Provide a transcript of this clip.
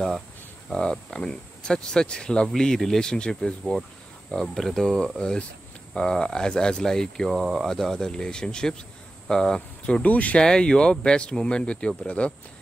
I mean, such lovely relationship is what brother is, as like your other relationships. So do share your best moment with your brother.